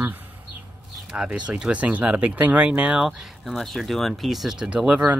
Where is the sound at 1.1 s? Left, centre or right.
Centre.